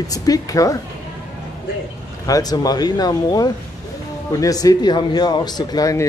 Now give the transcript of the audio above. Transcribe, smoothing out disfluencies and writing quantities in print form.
It's big, huh? Also Marina Mall. Und ihr seht, die haben hier auch so kleine